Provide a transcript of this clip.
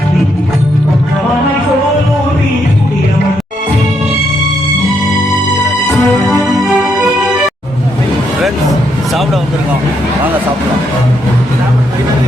Friends, சாப்பிட வந்திருக்கோம். வாங்க சாப்பிடலாம்.